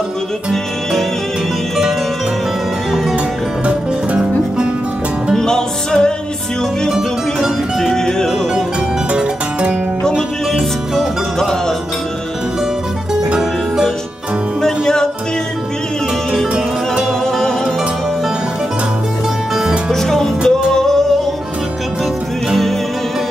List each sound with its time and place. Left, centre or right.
5.3 s music: centre
7.9 s music: centre
9.1 s music: right
11.0 s music: centre
13.4 s music: centre
14.6 s music: centre
17.2 s music: centre
19.9 s music: centre
22.5 s music: centre